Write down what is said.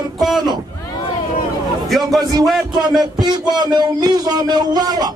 Mkono. Viongozi wetu wamepigwa, wameumizwa, wameuawa.